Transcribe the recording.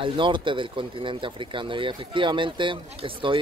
Al norte del continente africano. Y efectivamente estoy